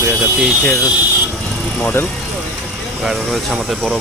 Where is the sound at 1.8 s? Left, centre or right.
Left.